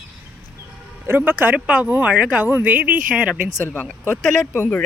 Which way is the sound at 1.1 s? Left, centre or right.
Right.